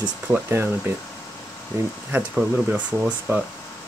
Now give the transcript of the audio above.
Just pull it down a bit. We had to put a little bit of force, but